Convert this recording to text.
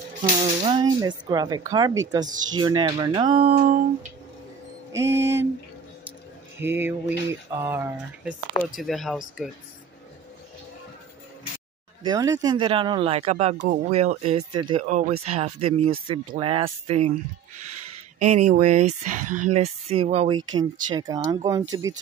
All right, let's grab a card because you never know. And here we are. Let's go to the house goods. The only thing that I don't like about Goodwill is that they always have the music blasting. Anyways, let's see what we can check out. I'm going to be